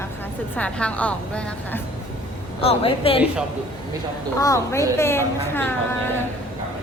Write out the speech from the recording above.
นะคะศึกษาทางออกด้วยนะคะ ออกไม่เป็น ไม่ชอบดูไม่ชอบดู ออกไม่เป็นค่ะ